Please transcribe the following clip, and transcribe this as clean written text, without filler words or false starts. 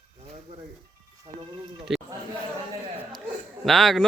ঠিক না।